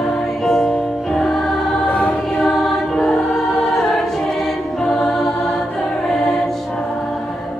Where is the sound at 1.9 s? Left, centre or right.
Left.